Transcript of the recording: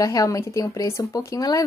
Realmente tem um preço um pouquinho elevado.